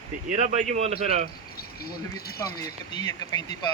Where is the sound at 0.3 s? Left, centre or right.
Right.